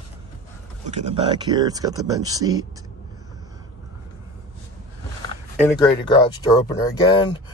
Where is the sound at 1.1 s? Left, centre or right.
Centre.